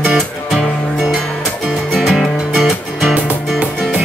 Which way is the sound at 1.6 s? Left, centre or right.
Centre.